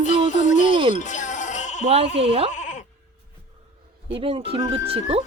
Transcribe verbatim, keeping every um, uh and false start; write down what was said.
손님, 뭐 하세요? 입에는 김 붙이고?